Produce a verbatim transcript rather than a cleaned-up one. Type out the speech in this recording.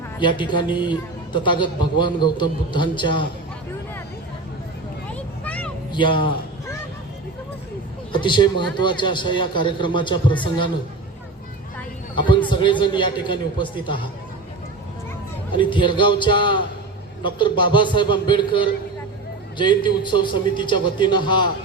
या ठिकाणी तथागत भगवान गौतम बुद्धांच्या या अतिशय महत्त्वाच्या अशा या कार्यक्रमाच्या प्रसंगानं आपण सगळेजण या ठिकाणी उपस्थित आहात आणि थेरगावच्या डॉक्टर बाबासाहेब आंबेडकर जयंती उत्सव समितीच्या वतीनं हा.